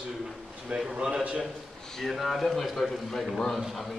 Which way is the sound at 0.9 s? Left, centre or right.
Right.